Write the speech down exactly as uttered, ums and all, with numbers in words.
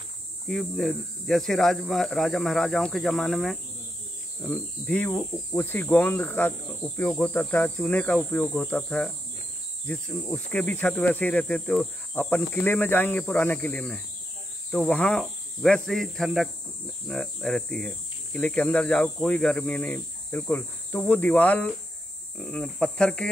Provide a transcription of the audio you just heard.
कि जैसे राज राजा महाराजाओं के ज़माने में भी उसी गोंद का उपयोग होता था, चूने का उपयोग होता था, जिस उसके भी छत वैसे ही रहते। तो अपन किले में जाएंगे, पुराने किले में, तो वहाँ वैसे ही ठंडक रहती है। किले के अंदर जाओ कोई गर्मी नहीं बिल्कुल। तो वो दीवार पत्थर के।